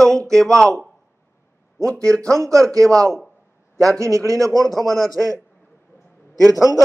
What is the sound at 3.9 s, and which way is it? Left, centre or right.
A man's voice, right.